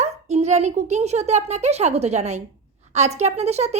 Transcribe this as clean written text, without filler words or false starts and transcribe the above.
Indrani cooking শোতে আপনাকে স্বাগত জানাই। আজকে আপনাদের সাথে